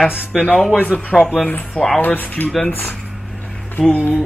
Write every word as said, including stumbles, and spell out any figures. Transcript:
Has been always a problem for our students who.